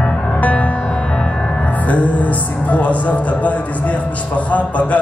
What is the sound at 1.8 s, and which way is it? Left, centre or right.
Music, left.